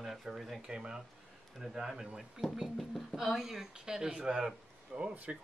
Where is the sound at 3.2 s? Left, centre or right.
Centre.